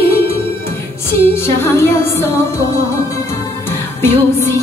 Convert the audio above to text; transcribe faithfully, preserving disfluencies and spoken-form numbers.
欣赏耶稣歌，表示。